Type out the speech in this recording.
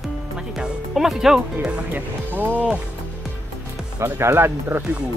Masih jauh. Oh, masih jauh? Iya, lumayan. Oh. Kalau jalan terus iku.